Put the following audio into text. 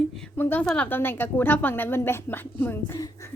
มึงต้องสลับตำแหน่งกับกูถ้าฝั่งนั้นมันแบนบัตรมึง